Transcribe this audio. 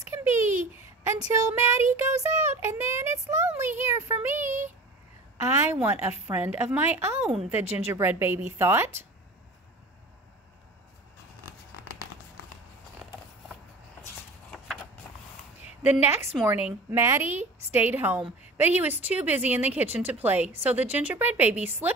Can be until Matty goes out, and then it's lonely here for me. I want a friend of my own, the gingerbread baby thought. The next morning, Matty stayed home, but he was too busy in the kitchen to play, so the gingerbread baby slipped